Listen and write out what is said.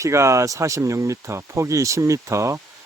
깊이가 46m, 폭이 10m,